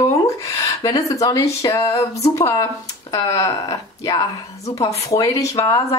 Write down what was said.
Wenn es jetzt auch nicht super freudig war,